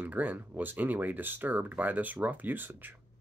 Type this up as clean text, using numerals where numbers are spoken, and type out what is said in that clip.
Grin was anyway disturbed by this rough usage.